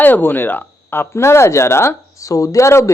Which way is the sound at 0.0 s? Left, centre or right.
Left.